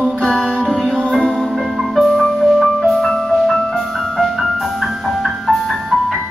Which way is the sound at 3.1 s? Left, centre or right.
Centre.